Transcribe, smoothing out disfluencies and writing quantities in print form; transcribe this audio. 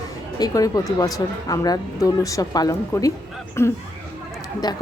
এই করে প্রতি বছর আমরা দোল উৎসব পালন করি। দেখো।